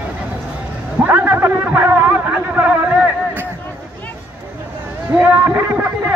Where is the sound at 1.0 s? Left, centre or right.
Right.